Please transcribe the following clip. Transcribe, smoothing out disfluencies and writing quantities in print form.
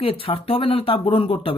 ছাড়তে হবে, নাহলে তাপ গ্রহণ করতে হবে।